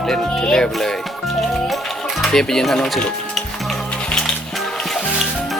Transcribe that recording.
เล่นเทเลอร์ไปเลย เคไปยืนทางโน้นสิลูก